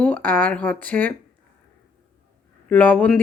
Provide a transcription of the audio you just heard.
আর হচ্ছে লবণ।